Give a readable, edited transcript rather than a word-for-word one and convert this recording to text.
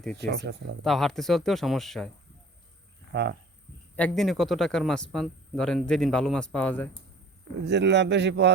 সংসার চালানো। তাও হাঁটতে চলতেও সমস্যা হয়। হ্যাঁ। একদিনে কত টাকার মাছ পান ধরেন, যেদিন ভালো মাছ পাওয়া যায়? যে না বেশি পাওয়া।